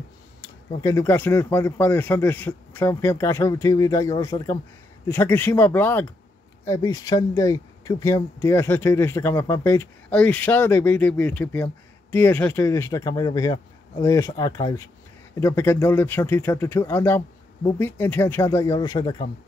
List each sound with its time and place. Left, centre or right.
0.4 s speech: centre